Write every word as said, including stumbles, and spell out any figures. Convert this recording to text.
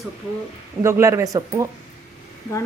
ಸೊಪ್ಪು. ದೊಗ್ಲರ್ವೆ ಸೊಪ್ಪು.